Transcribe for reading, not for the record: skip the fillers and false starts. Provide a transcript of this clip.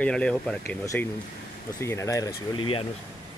Alejo para que no se llenara de residuos livianos.